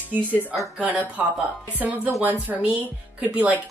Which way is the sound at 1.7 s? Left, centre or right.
Right.